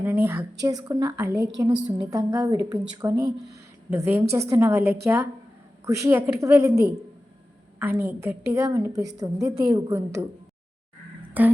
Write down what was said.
తనని హగ్ చేసుకున్న అలేఖ్యను సున్నితంగా విడిపించుకొని, నువ్వేం చేస్తున్నావు అలేఖ్య? ఖుషి ఎక్కడికి వెళ్ళింది అని గట్టిగా వినిపిస్తుంది దేవ్ గొంతు. తన